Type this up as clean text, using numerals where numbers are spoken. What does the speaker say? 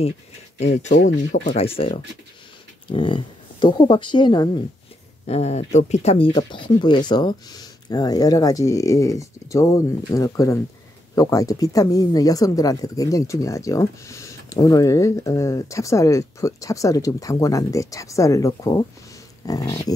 좋은 효과가 있어요. 또 호박씨에는 또 비타민 E가 풍부해서 여러 가지 좋은 그런 효과가 있죠. 비타민 E는 여성들한테도 굉장히 중요하죠. 오늘 찹쌀을 좀 담궈놨는데 찹쌀을 넣고.